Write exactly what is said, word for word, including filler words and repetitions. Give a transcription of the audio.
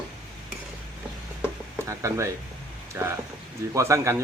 ฮักกันไว้ จะดีกว่าสั่งกัน